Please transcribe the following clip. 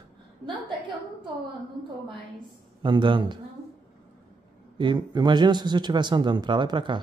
Não, até que eu não tô mais andando. Não. E imagina se você estivesse andando pra lá e pra cá.